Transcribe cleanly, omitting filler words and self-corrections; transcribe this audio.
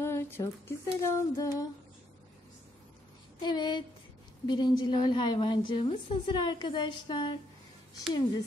Çok güzel oldu. Evet, birinci lol hayvancığımız hazır arkadaşlar. Şimdi